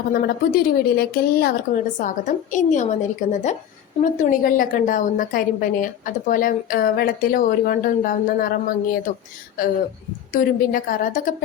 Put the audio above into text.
അപ്പോൾ നമ്മുടെ പുതിയൊരു വീഡിയോയിലേക്ക് എല്ലാവർക്കും വേണ്ടി സ്വാഗതം. ഇന്ന് ഞാൻ വന്നിരിക്കുന്നത് നമ്മൾ തുണികളിലൊക്കെ ഉണ്ടാവുന്ന കരിമ്പന്, അതുപോലെ വെള്ളത്തിൽ ഓരുകൊണ്ടുണ്ടാവുന്ന നിറം മങ്ങിയതും തുരുമ്പിന്റെ കറ, അതൊക്കെ.